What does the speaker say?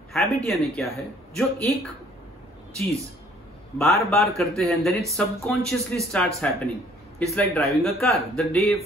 Habit यानी क्या है? जो एक चीज बार बार करते हैं, then it subconsciously starts happening. It's like driving a car. The day